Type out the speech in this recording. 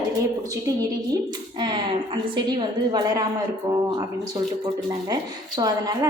அதிலேயே பிடிச்சிட்டு இறுகி அந்த செடி வந்து வளராமல் இருக்கும் அப்படின்னு சொல்லிட்டு போட்டிருந்தாங்க. ஸோ அதனால்.